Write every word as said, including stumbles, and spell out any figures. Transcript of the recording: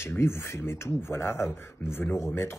Chez lui, vous filmez tout, voilà, nous venons remettre.